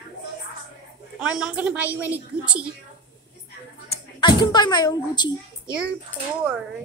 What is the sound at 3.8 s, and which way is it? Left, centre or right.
Speech, centre.